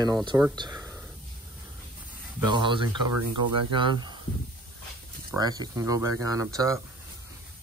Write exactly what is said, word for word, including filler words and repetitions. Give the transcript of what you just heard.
And all torqued. Bell housing cover can go back on. Bracket can go back on up top.